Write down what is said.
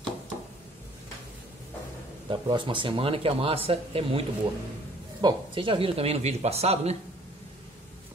Da próxima semana, que a massa é muito boa. Bom, vocês já viram também no vídeo passado, né?